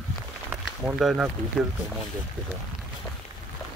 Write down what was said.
問題なくいけると思うんですけど。